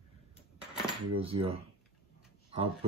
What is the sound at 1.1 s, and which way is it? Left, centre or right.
Speech, centre.